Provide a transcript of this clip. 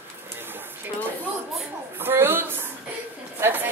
Fruits. Fruits. That's